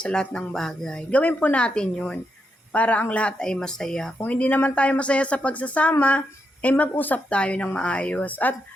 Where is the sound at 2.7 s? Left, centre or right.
Left.